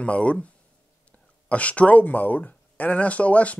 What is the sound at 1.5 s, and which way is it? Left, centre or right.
Speech, left.